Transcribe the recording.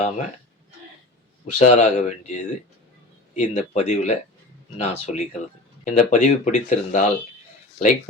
உஷாராக வேண்டியது இந்த பதிவில் நான் சொல்லிக்கிறது. இந்த பதிவு பிடித்திருந்தால் லைக்.